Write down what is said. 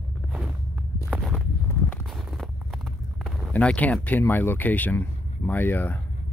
And I can't pin my location. My